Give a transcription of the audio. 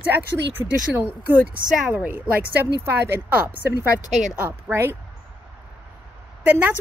It's actually a traditional good salary, like 75 and up, 75K and up, right? Then that's